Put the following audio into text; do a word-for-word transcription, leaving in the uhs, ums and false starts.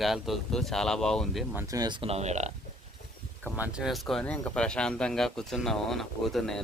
గాలి తోలుతూ చాలా బాగుంది. మంచం వేసుకున్నాము ఇక్కడ. ఇంకా మంచం వేసుకొని ఇంకా ప్రశాంతంగా కూర్చున్నాము నా కూతురు నేను.